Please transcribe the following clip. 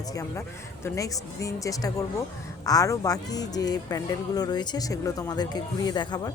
আজকে আমরা। তো নেক্সট দিন চেষ্টা করব আরও বাকি যে প্যান্ডেলগুলো রয়েছে সেগুলো তোমাদেরকে ঘুরিয়ে দেখাবার।